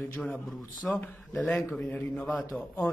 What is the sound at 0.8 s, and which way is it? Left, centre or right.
Speech, centre.